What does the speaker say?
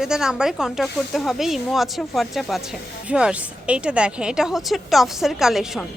এদের নাম্বারে কন্ট্যাক্ট করতে হবে, ইমো আছে, হোয়াটসঅ্যাপ আছে। ভিউয়ার্স, এইটা দেখেন, এটা হচ্ছে টপসের কালেকশন।